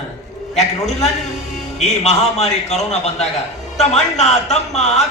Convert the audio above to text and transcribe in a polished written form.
ಯಾಕೆ ನೋಡಿಲ್ಲ ನೀನು? ಈ ಮಹಾಮಾರಿ ಕರೋನಾ ಬಂದಾಗ ತಮ್ಮ ಅಣ್ಣ ತಮ್ಮ.